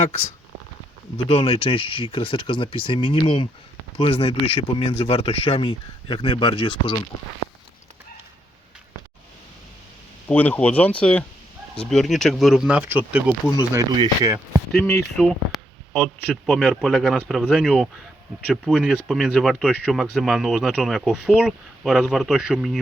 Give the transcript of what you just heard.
Max. W dolnej części kreseczka z napisem minimum. Płyn znajduje się pomiędzy wartościami, jak najbardziej jest w porządku. Płyn chłodzący. Zbiorniczek wyrównawczy od tego płynu znajduje się w tym miejscu. Odczyt pomiar polega na sprawdzeniu, czy płyn jest pomiędzy wartością maksymalną oznaczoną jako full oraz wartością minimalną.